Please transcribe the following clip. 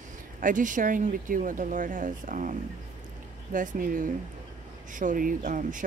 I just sharing with you what the Lord has blessed me to show to you, share.